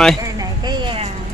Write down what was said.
Đây này cái.